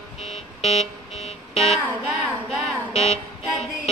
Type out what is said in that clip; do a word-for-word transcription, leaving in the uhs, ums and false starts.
गा गा गा गा.